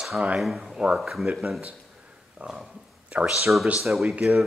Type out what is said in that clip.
Time or our commitment, our service that we give.